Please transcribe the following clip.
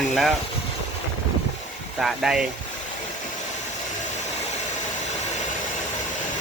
แล้ว สระไดร์